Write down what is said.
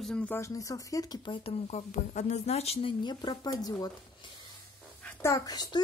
Влажные салфетки, поэтому как бы однозначно не пропадет. Так, что